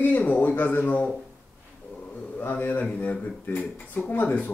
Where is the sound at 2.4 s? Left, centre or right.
Left.